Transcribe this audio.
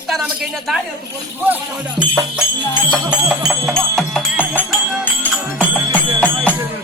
நமக்கு என்ன தாலி.